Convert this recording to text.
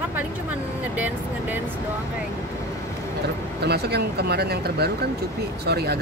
Paling cuma ngedance ngedance doang kayak gitu. Termasuk yang kemarin yang terbaru kan Cupi, sorry agak.